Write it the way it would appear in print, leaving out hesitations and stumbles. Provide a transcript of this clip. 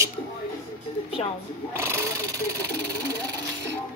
Pjom.